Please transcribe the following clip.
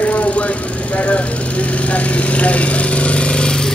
We're all working together to protect this.